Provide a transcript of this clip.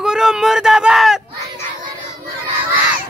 गुरु मुर्दाबाद।